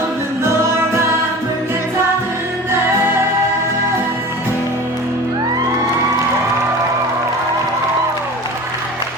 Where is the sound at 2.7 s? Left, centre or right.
Right.